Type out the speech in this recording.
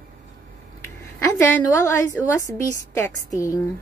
And then, while I was busy texting,